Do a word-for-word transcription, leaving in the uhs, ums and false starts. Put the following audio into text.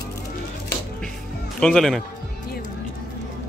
कौन सा लेना है? ये।